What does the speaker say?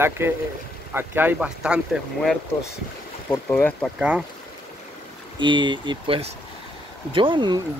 Que aquí hay bastantes muertos por todo esto acá. Y pues yo